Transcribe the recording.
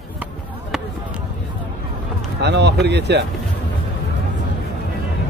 Qani oxirigacha.